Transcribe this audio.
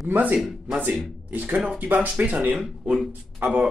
Mal sehen, mal sehen. Ich könnte auch die Bahn später nehmen, aber.